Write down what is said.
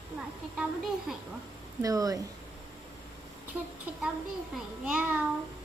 ว่าสตรอเบอรี่ให้บ่ โดย สตรอเบอรี่ให้แล้ว